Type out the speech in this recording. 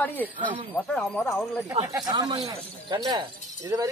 அடி. மொத்தம் அவங்கள அடி. ஆமாங்க. கண்ணு இது.